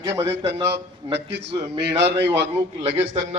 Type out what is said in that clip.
बँकेमध्ये त्यांना नक्कीच मिळणार नाही वागणूक, लगेच त्यांना.